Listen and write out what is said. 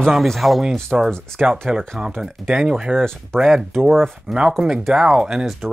Zombies Halloween stars Scout Taylor-Compton, Danielle Harris, Brad Dourif, Malcolm McDowell, and is